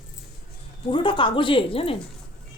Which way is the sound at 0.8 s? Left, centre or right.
Left.